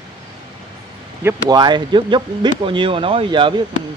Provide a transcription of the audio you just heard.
Giúp hoài, hồi trước giúp cũng biết bao nhiêu mà nói giờ biết.